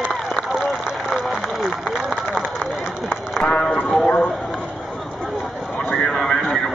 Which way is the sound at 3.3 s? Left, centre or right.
Left.